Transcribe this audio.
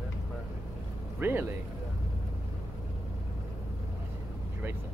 Apparently. Really? Yeah. Teresa.